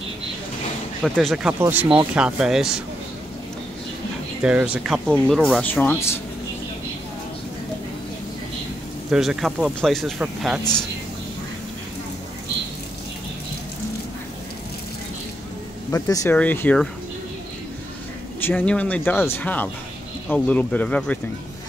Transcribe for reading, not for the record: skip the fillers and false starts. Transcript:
But there's a couple of small cafes. There's a couple of little restaurants. There's a couple of places for pets. But this area here genuinely does have a little bit of everything.